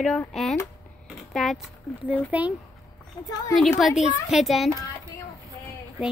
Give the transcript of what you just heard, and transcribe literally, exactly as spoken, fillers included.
In that blue thing. Then you put these pins in. Then